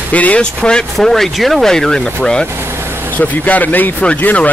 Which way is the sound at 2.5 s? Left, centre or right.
Right.